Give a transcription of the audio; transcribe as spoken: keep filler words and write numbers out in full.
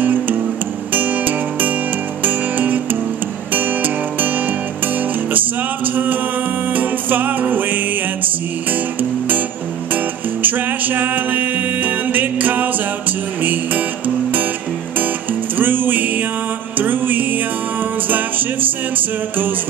A soft hum far away at sea. Trash Island, it calls out to me. Through eon, through eons, life shifts and circles.